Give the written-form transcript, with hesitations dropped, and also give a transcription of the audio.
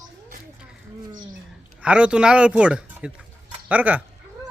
अरे तू नारळ फोड बरं का.